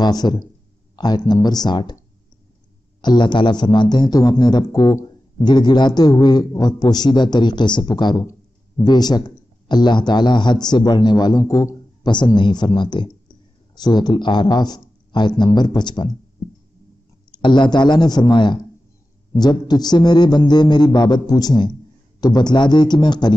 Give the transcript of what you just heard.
गाफिर आयत नंबर 60। अल्लाह ताला फरमाते हैं, तुम अपने रब को गिड़गिड़ाते हुए और पोशीदा तरीक़े से पुकारो, बेशक अल्लाह ताला हद से बढ़ने वालों को पसंद नहीं फरमाते। सूरतुल आराफ आयत नंबर 55। अल्लाह ताला ने फरमाया, जब तुझसे मेरे बंदे मेरी बाबत पूछें तो बतला दे कि मैं।